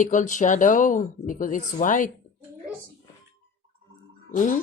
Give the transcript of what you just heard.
Called shadow because it's white.